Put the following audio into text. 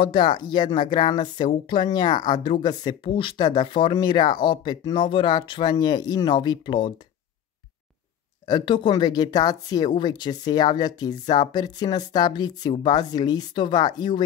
Jedna grana se uklanja, a druga se pušta da formira opet novo račvanje i novi plod. Tokom vegetacije uvek će se javljati zaperci na stabljici u bazi listova i uvek